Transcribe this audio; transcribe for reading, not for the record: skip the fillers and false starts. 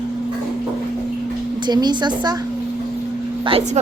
재미있었어? 빨리 집에.